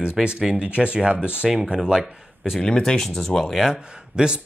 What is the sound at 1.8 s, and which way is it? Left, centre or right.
Speech, centre.